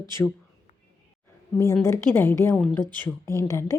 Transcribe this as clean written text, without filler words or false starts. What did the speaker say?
మీ అందరికీ ఇది ఐడియా ఉండొచ్చు. ఏంటంటే.